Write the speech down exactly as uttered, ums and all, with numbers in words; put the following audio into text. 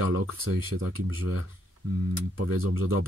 Dialog w sensie takim, że mm, powiedzą, że dobra,